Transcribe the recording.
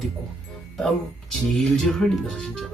입고 땀 질질 흘리면서 진짜.